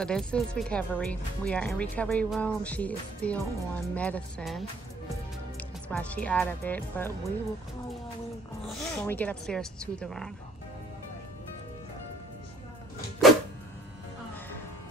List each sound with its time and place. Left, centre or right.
0.0 s speech: centre
5.9 s speech: centre
8.6 s speech: centre